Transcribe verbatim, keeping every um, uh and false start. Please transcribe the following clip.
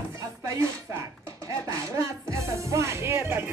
Остаются. Это раз, это два и это.